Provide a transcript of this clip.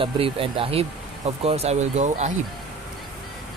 Brave and Ahib. Of course, I will go Ahib.